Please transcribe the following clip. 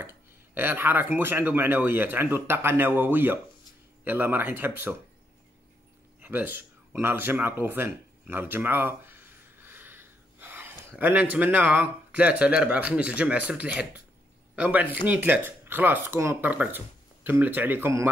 الحراك مش عنده معنويات، عنده الطاقة النووية. يلا ما راح نتحبسوا حباش. ونهار الجمعة طوفان، نهار الجمعة أنا نتمناها 3 الأربعاء الخميس الجمعة السبت الحد، ومن بعد الاثنين ثلاثة خلاص تكونوا طرطقتوا، كملت عليكم.